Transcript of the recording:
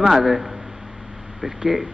Madre, perché.